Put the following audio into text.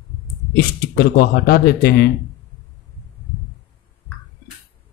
इस स्टिकर को हटा देते हैं।